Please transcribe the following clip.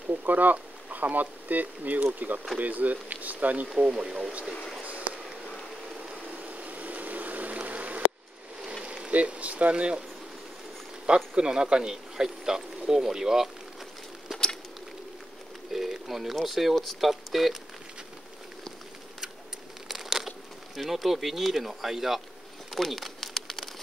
ここからはまって身動きが取れず、下にコウモリが落ちていきます。で、下のバッグの中に入ったコウモリは、この布製を伝って布とビニールの間、ここに。